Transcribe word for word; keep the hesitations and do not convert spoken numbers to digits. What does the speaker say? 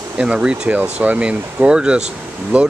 in the retail. So I mean, gorgeous loaded.